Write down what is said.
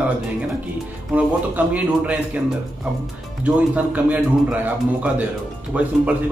नाराज जाएंगे ना कि वो तो कमियां ढूंढ रहे हैं इसके अंदर। अब जो इंसान कमियां ढूंढ रहा है, आप मौका दे रहे हो, तो भाई सिंपल सी।